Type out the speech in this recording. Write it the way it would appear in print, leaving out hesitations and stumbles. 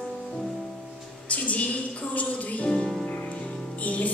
Tu dis qu'aujourd'hui, il